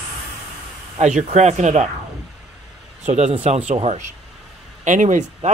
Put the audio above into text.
as you're cracking it up, so it doesn't sound so harsh. Anyways,